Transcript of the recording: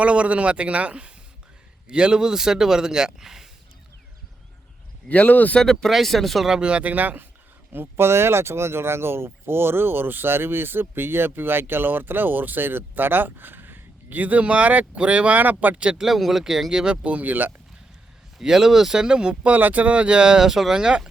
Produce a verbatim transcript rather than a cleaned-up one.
எவ்வளோ வருதுன்னு பார்த்தீங்கன்னா எழுபது சென்ட் வருதுங்க. எழுபது சென்ட் ப்ரைஸ் என்ன சொல்கிறேன் அப்படின்னு பார்த்தீங்கன்னா முப்பதே லட்சம் தான் சொல்கிறாங்க. ஒரு போரு, ஒரு சர்வீஸு, பிஏபி வாய்க்கால் ஓரத்தில் ஒரு சைடு தடம். இது மாதிரி குறைவான பட்ஜெட்டில் உங்களுக்கு எங்கேயுமே பூமி இல்லை. எழுபது சென்ட் முப்பது லட்சம் தான் சொல்கிறாங்க.